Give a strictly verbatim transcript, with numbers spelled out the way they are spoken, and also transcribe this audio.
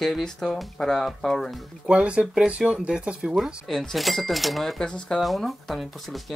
Que he visto para Power Rangers. ¿Cuál es el precio de estas figuras? En ciento setenta y nueve pesos cada uno. También por si los quieren.